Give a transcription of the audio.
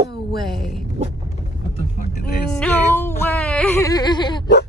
No way. What the fuck did they escape? No way.